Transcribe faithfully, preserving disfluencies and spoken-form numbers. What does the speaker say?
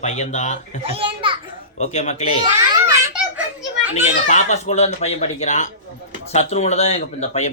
பையன்தான். ஓகே மக்களே, இன்னைக்கு எங்கள் பாப்பா ஸ்கூலில் தான் இந்த பையன் படிக்கிறான். சத்ருவில் தான் எங்கள் இந்த பையன்.